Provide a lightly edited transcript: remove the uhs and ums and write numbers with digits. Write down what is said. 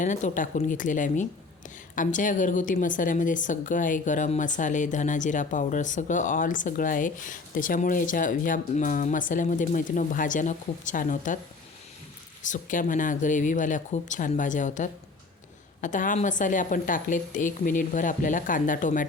ना तो टाकून घेतलेला आहे मी. आमच्या ह्या घरगुती मसाल्यामध्ये सगळं आहे, गरम मसाले, धना जिरा पावडर, सगळं ऑल सगळं आहे. त्याच्यामुळे ह्या मसाल्यामध्ये मैत्रिणी भाज्या ना खूप छान होतात. सुक्या म्हणा, ग्रेव्हीवाल्या खूप छान भाज्या होतात. आता हा मसाले आपण टाकलेत, 1 मिनिटभर आपल्याला कांदा टोमॅटो.